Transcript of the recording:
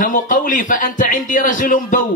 قولي فأنت عندي رجل.